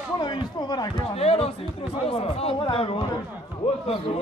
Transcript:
Ponovi 100 maraka. Štelo si jutros 8 sati.